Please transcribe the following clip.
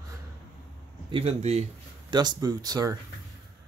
Even the dust boots are